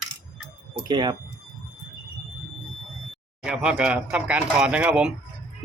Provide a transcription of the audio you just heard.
โอเคครับ ครับพ่อก็ทำการถอดนะครับผม